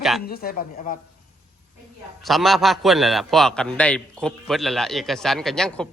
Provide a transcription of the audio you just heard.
กะ กินอยู่ไสบัดนี้อาบัด สามารถพาควรแล้วล่ะพ่อกันได้ครบเบิดแล้วล่ะเอกสารก็ยังครบ